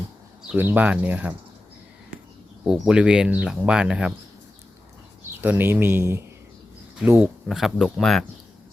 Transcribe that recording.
พื้นบ้านเนี่ยครับ ปลูกบริเวณหลังบ้านนะครับ ต้นนี้มี ลูกนะครับดกมาก